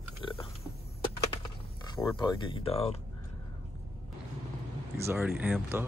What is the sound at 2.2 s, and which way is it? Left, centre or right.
Speech, centre.